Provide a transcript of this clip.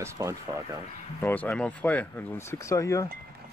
S-Bahn-Fahrt, ja. Ja, ist einmal frei. In so ein Sixer hier.